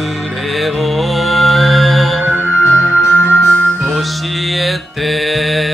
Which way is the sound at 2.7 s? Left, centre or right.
Left.